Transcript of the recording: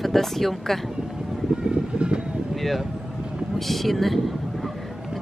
Фотосъемка. Yeah. Мужчины.